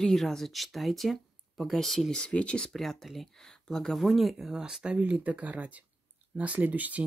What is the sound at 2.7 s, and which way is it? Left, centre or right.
Speech, centre.